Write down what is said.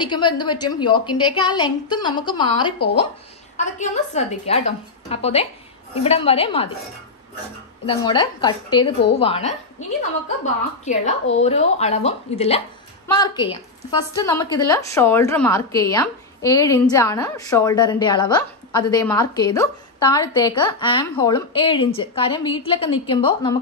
അടിക്കുമ്പോൾ എന്ത് പറ്റും, യോക്കിന്റെയൊക്കെ ആ ലെങ്ത്തും നമുക്ക് മാറിപ്പോവും. അതൊക്കെ ഒന്ന് ശ്രദ്ധിക്കുക കേട്ടോ. അപ്പോൾ ദേ ഇവിടം വരെ മതി, ഇതങ്ങോട്ട് കട്ട് ചെയ്ത് പോവാണ്. ഇനി നമുക്ക് ബാക്കിയുള്ള ഓരോ അളവും ഇതിൽ മാർക്ക് ചെയ്യാം. ഫസ്റ്റ് നമുക്കിതിൽ ഷോൾഡർ മാർക്ക് ചെയ്യാം. 7 ഇഞ്ചാണ് ഷോൾഡറിന്റെ അളവ്, അത് ദേ മാർക്ക് ചെയ്തു. താഴത്തേക്ക് ആം ഹോളും 7 ഇഞ്ച്. കാര്യം വീട്ടിലൊക്കെ നിൽക്കുമ്പോൾ നമുക്ക്